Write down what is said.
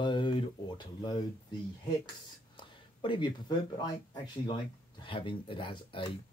Load or to load the hex, whatever you prefer, but I actually like having it as a